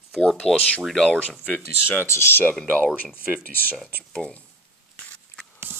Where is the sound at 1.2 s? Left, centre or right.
Left.